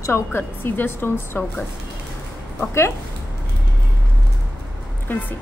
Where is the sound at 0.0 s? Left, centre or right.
Left.